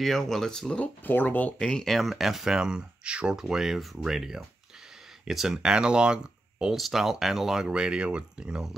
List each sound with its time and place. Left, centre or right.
0.0 s speech: centre
1.0 s speech: left
1.6 s speech: centre
1.9 s speech: centre
6.7 s speech: centre